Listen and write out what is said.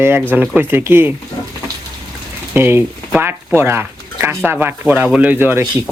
একজনে কইছে কি এই পাট পড়া, কাঁচা পাট পড়া বলে ওই যে ওরে কি।